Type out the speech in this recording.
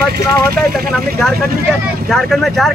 चुनाव होता है तखन हमने झारखंड में चार।